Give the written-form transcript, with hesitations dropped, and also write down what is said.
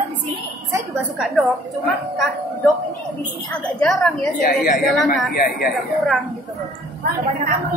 Di sini saya juga suka dog, cuman dog ini di sini agak jarang ya, saya lihat di jalanan, agak kurang gitu loh. Kebanyakan.